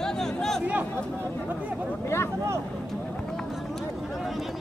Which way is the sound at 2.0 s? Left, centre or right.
Left.